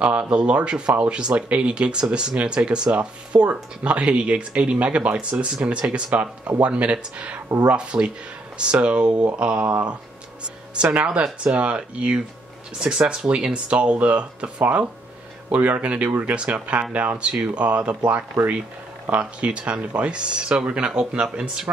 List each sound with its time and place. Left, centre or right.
0.0 s speech: right
17.2 s speech: right